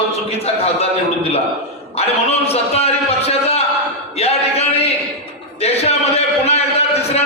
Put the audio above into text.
चुकीचा खासदार निवडून दिला आणि म्हणून सत्ताधारी पक्षाचा या ठिकाणी देशामध्ये पुन्हा एकदा तिसऱ्या.